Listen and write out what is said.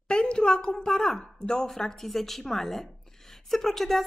Pentru a compara două fracții zecimale, se procedează